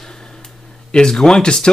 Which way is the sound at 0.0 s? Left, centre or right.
Centre.